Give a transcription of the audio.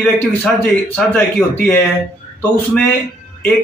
व्यक्तियों की साझा की होती है तो उसमें एक।